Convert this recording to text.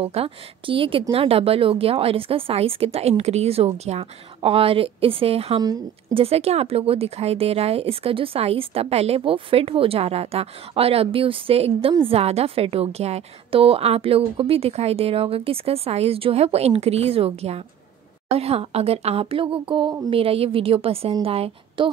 होगा कि ये कितना डबल हो गया और इसका साइज़ कितना इंक्रीज़ हो गया। और इसे हम जैसे कि आप लोगों को दिखाई दे रहा है, इसका जो साइज़ था पहले वो फिट हो जा रहा था और अभी उससे एकदम ज़्यादा फिट हो गया है। तो आप लोगों को भी दिखाई दे रहा होगा कि इसका साइज़ जो है वो इंक्रीज़ हो गया। और हाँ, अगर आप लोगों को मेरा ये वीडियो पसंद आए तो।